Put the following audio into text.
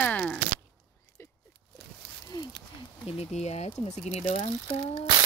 Ini dia, cuma segini doang kok.